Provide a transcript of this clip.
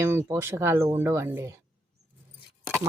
పోషకాలు ఉండవండి.